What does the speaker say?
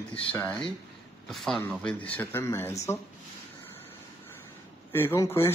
26, lo fanno 27,5 e con questo.